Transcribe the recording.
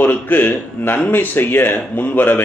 நன்மை செய்ய முன்வர.